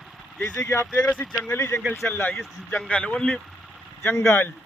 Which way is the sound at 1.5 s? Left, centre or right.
Left.